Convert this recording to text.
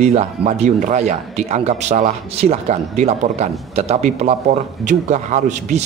Bila Madiun Raya dianggap salah, silahkan dilaporkan. Tetapi pelapor juga harus bisa.